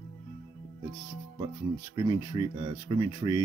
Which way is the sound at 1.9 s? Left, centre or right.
Centre.